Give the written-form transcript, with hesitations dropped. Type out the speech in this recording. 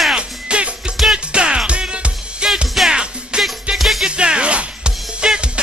Down. Get down. Get down. Get down. Get.